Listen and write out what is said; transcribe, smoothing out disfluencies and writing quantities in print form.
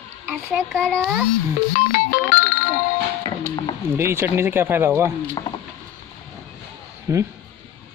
ऐसे करो। ये चटनी से क्या फ़ायदा होगा?